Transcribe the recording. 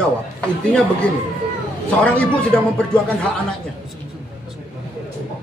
Jawab. Intinya begini, seorang ibu sedang memperjuangkan hak anaknya.